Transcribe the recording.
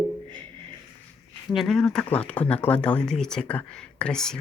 Ні, наверное, так латку накладали. Дивіться, яка красива.